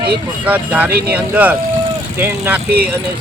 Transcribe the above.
એક વખત ધારીની અંદર સ્ટેન્ડ નાખી અને.